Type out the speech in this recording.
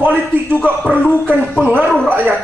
Politik juga perlukan pengaruh rakyat.